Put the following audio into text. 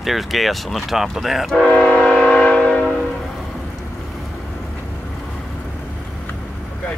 There's gas on the top of that. Okay,